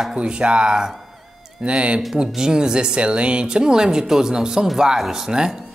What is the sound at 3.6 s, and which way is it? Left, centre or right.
Speech, right.